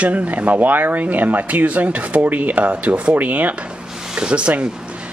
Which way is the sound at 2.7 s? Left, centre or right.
Right.